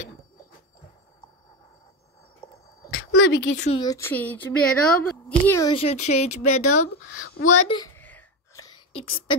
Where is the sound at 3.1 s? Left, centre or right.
Left.